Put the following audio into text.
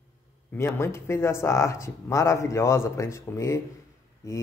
Minha mãe que fez essa arte maravilhosa pra gente comer. E